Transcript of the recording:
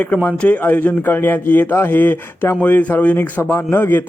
कार्यक्रमांचे आयोजन करण्यात येत आहे. त्यामुळे सार्वजनिक सभा न घेता.